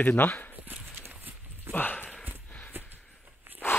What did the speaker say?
Tinna.